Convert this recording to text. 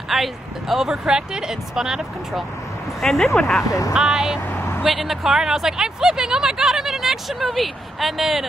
I overcorrected and spun out of control. And then what happened? I went in the car and I was like, I'm flipping, oh my God, I'm in an action movie. And then